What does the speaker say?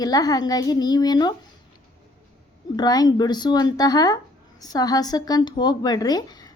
ಇಲ್ಲ. ಹಾಗಾಗಿ ನೀವೇನು ಡ್ರಾಯಿಂಗ್ ಬಿಡಿಸುವಂತಹ ಸಾಹಸಕ್ಕಂತ ಹೋಗಬೇಡ್ರಿ.